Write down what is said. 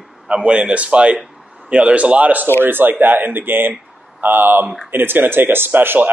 I'm winning this fight. You know, there's a lot of stories like that in the game, and it's going to take a special